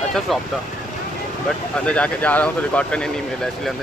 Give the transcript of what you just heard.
अच्छा शॉप था, बट अंदर जाके जा रहा हूँ तो रिकॉर्ड करने नहीं मिला, इसलिए अंदर।